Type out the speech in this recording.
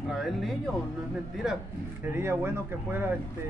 Trae el niño, no es mentira. Sería bueno que fuera.